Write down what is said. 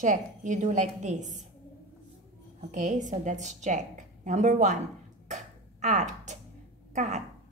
Check. You do like this. Okay, so that's check. Number 1, k, at, cat.